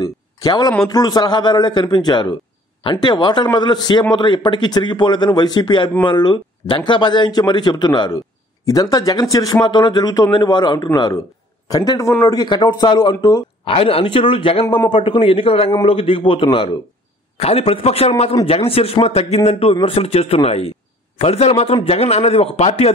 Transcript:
కేవలం మంత్రులు, సలహాదారులే కనిపించారు. అంటే ఓటర్ల మధ్యలో సీఎం ముద్ర ఇప్పటికీ చిరిగిపోలేదని వైసీపీ అభిమానులు డంకా బజాయించి మరీ చెబుతున్నారు. ఇదంతా జగన్ చరిష్మాతోనే జరుగుతోందని వారు అంటున్నారు. కంటెంట్ ఉన్నోడికి కటౌట్ చాలు అంటూ ఆయన అనుచరులు జగన్ బొమ్మ పట్టుకుని ఎన్నికల రంగంలోకి దిగిపోతున్నారు. కానీ ప్రతిపక్షాలు మాత్రం జగన్ చరిష్మా తగ్గిందంటూ విమర్శలు చేస్తున్నాయి. ఫలితాలు మాత్రం జగన్ అన్నది ఒక పార్టీ.